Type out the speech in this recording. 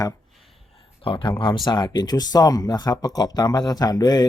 ครับ ถอดทำความสะอาดเปลี่ยนชุดซ่อมนะครับ ประกอบตามมาตรฐานด้วย